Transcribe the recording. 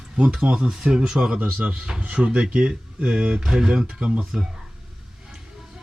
Bunun tıkamasının sebebi şu arkadaşlar. Şuradaki tellerin tıkanması.